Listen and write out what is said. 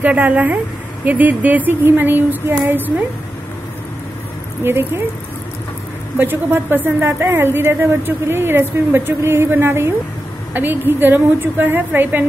का डाला है। ये देसी घी मैंने यूज़ किया है इसमें। ये देखिए, बच्चों को बहुत पसंद आता है, हेल्दी रहता है बच्चों के लिए। ये रेसिपी मैं बच्चों के लिए ही बना रही हूँ। अब ये घी गर्म हो चुका है, फ्राई पैन।